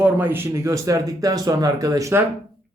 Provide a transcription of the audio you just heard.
Forma işini gösterdikten sonra arkadaşlar.